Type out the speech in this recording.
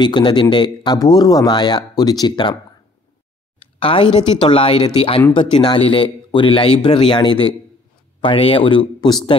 ക്കുന്നതിന്റെ അപൂർവമായ ഒരു ചിത്രം. 1954-ലെ ഒരു ലൈബ്രറിയാണിത്. പഴയ ഒരു പുസ്തക.